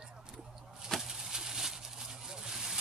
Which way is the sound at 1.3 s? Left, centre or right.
Centre.